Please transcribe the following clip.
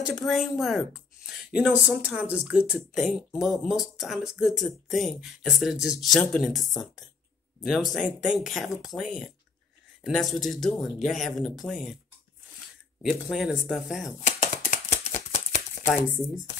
Let your brain work. You know, sometimes it's good to think. Well, most of the time it's good to think instead of just jumping into something. You know what I'm saying? Think, have a plan. And that's what you're doing. You're having a plan. You're planning stuff out. Pisces.